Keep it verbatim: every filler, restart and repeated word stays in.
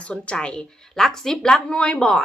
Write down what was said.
สนใจหลักสิบหลักหน่วยบ่